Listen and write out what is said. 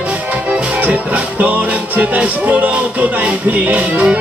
Czy traktorem, czy też furą tutaj mknij.